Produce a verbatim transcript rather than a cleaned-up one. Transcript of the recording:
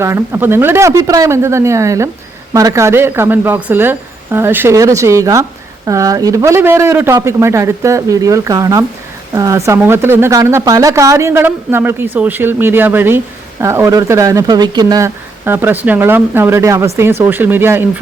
കാണും. അപ്പോൾ നിങ്ങളുടെ അഭിപ്രായം എന്ത് തന്നെയായാലും മറക്കാതെ കമൻറ്റ് ബോക്സിൽ ഷെയർ ചെയ്യുക. ആ, ഇതുപോലെ വേറെ ഒരു ടോപ്പിക്കുമായിട്ട് അടുത്ത വീഡിയോയിൽ കാണാം. ആ, സമൂഹത്തിൽ ഇന്ന് കാണുന്ന പല കാര്യങ്ങളും നമ്മൾക്ക് ഈ സോഷ്യൽ മീഡിയ വഴി ആ, ഓരോരുത്തർ അനുഭവിക്കുന്ന ആ, പ്രശ്നങ്ങളും അവരുടെ അവസ്ഥയും സോഷ്യൽ മീഡിയ.